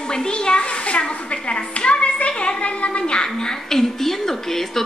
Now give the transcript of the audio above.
Buen día. Esperamos sus declaraciones de guerra en la mañana. Entiendo que esto